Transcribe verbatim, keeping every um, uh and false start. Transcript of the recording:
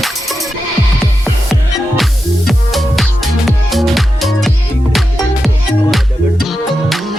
हे इकडे. दगड.